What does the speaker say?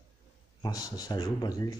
Nossa, essa juba dele.